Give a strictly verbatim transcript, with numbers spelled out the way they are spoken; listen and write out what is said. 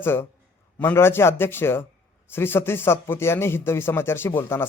मंडळाचे अध्यक्ष श्री सतीश सातपुते यांनी हिंदवी समाचारशी बोलताना.